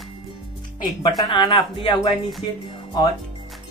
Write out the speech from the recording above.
एक button on off दिया हुआ है नीचे और।